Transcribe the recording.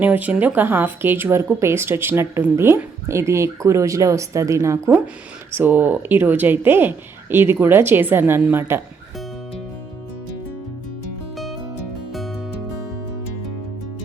వచ్చింది. ఒక half KG వరకు పేస్ట్ వచ్చినట్టుంది. ఇది ఎక్కువ రోజులే వస్తుంది నాకు. సో ఈరోజైతే ఇది కూడా చేశాను అనమాట.